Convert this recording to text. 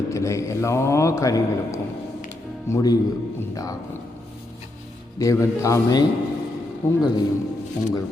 எல்லா காரியங்களுக்கும் முடிவு உண்டாகும். தேவன் தாமே உங்களையும் உங்கள்